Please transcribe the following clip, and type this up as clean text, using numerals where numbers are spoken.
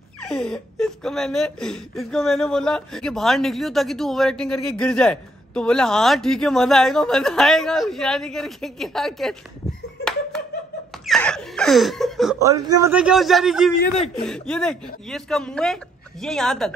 इसको मैंने बोला कि बाहर निकली हो ताकि तू ओवर एक्टिंग करके गिर जाए, तो बोला हाँ ठीक है मजा आएगा मजा आएगा। होशियारी करके क्या कहते। और इसने पता क्या होशियारी की, ये देख, ये देख, ये इसका मुंह है, ये यहाँ तक।